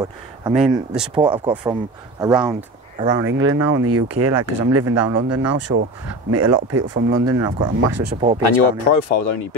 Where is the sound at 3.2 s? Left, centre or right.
Right.